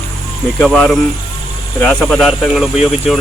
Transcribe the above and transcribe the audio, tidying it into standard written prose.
മിക്കവാറും രാസപദാർത്ഥങ്ങൾ ഉപയോഗിച്ചുകൊണ്ട്.